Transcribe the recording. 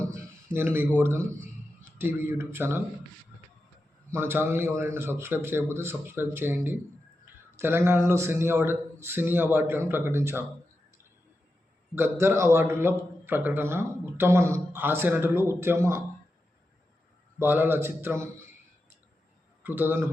నేను మీ Govardhan TV YouTube channel. మన ఛానల్ని ఎవరైనా సబ్స్క్రైబ్ చేయకపోతే సబ్స్క్రైబ్ చేయండి. తెలంగాణలో సినీ అవార్డులను ప్రకటించారు. గద్దర్ అవార్డుల ప్రకటన. ఉత్తమ హాస్య నటులు, ఉత్తమ బాలల చిత్రం 2000.